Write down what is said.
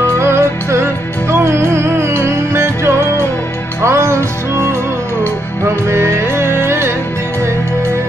वक्त तुमने जो आंसू हमें दिए।